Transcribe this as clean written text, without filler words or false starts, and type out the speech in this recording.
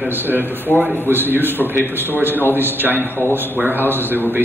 Because before it was used for paper storage in all these giant halls, warehouses, they were.